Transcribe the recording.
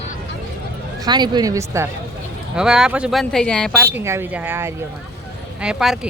ખાણીપીણી વિસ્તાર. હવે આ પછી બંધ થઈ જાય, પાર્કિંગ આવી જાય આ એરિયામાં. અહીંયા પાર્કિંગ.